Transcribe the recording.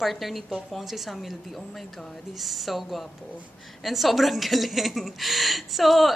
Partner ni Pokwang si Samuel B. Oh my God, he's so guwapo. And sobrang galing. So,